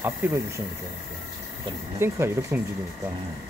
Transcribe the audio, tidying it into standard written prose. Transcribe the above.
앞뒤로 해주시는 게 좋아요. 그러니까 탱크가 이렇게 움직이니까.